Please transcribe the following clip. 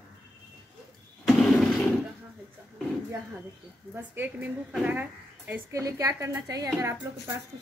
कहाँ है, कहाँ? यहाँ देखिए, बस एक नींबू फला है। इसके लिए क्या करना चाहिए, अगर आप लोग के पास कुछ।